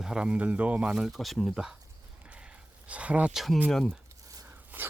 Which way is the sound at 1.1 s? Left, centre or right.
Centre.